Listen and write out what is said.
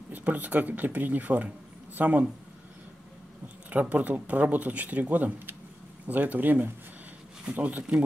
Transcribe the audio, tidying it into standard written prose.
Используется как для передней фары. Сам он проработал 4 года. За это время вот к нему.